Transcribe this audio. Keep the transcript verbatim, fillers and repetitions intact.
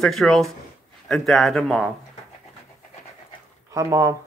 Six-year-olds and dad and mom. Hi, Mom.